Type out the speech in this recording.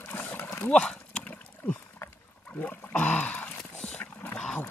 Wah. Wow.